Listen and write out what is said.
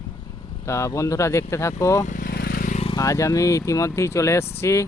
তা বন্ধুরা দেখতে থাকো, আজ আমি ইতিমধ্যেই চলে এসেছি।